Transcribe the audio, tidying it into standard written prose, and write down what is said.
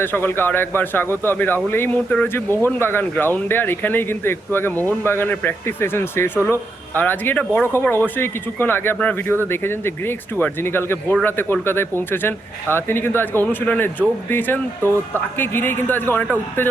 সকলকে আরও একবার স্বাগত। আমি রাহুল, এই মুহূর্তে রয়েছি মোহনবাগান গ্রাউন্ডে। আর এখানেই কিন্তু একটু আগে মোহনবাগানের প্র্যাকটিস সেশন শেষ হলো। আর আজকে এটা বড় খবর অবশ্যই, কিছুক্ষণ আগে আপনারা ভিডিওতে দেখেছেন যে গ্রেগ স্টুয়ার্ট, যিনি কালকে ভোর রাতে কলকাতায় পৌঁছেছেন, তিনি কিন্তু আজকে অনুশীলনে যোগ দিয়েছেন। তো তাকে ঘিরেই কিন্তু আজকে অনেকটা উত্তেজনা।